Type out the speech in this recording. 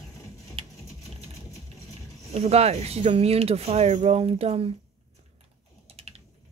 I forgot she's immune to fire, bro. I'm dumb.